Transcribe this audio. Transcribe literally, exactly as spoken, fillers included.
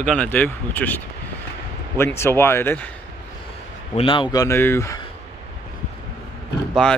We're gonna do, we've just linked a wire in. We're now gonna